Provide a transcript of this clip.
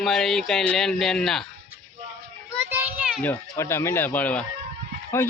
અમારે એ કઈ લેન દેન ના. જો ફોટા મીંડા પાડવા.